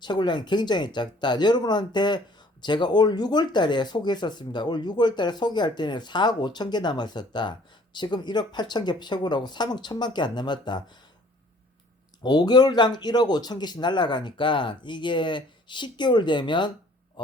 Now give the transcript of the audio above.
채굴량이 굉장히 작다. 여러분한테 제가 올 6월 달에 소개했었습니다. 올 6월 달에 소개할 때는 4억 5천 개 남았었다. 지금 1억 8천 개 채굴하고 3억 1천만 개 안 남았다. 5개월당 1억 5천 개씩 날아가니까 이게 10개월 되면